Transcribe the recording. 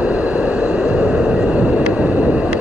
(no speech)